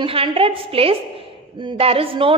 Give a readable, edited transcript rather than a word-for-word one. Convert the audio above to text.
In hundreds place there is no